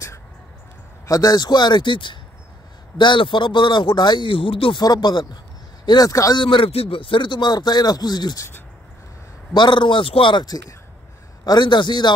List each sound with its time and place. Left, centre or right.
1.0 s speech: left
4.8 s speech: left
6.3 s speech: left
8.4 s speech: left
9.5 s speech: left